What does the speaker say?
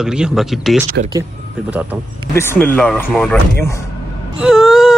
लग रही है, बाकी टेस्ट करके फिर बताता हूँ। बिस्मिल्लाहिर्रहमानिर्रहीम।